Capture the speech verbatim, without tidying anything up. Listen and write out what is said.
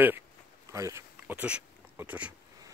Hayır. Hayır. Otur. Otur.